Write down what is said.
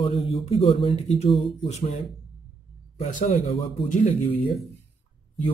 और UP government की जो उसमें पैसा लगा हुआ, पूंजी लगी हुई है।